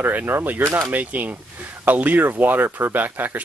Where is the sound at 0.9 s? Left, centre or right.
Right.